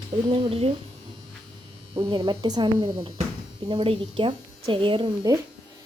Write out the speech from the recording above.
പിന്നെ ഇവിടെ ഒരു ഊഞ്ഞാൽ മറ്റേ സാധനം വരുന്നുണ്ട് കേട്ടോ. പിന്നെ ഇവിടെ ഇരിക്കാം, ചെയറുണ്ട്.